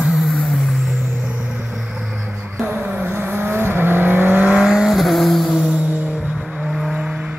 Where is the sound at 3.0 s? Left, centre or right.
Right.